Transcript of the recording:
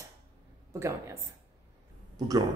Begonias. Begonias.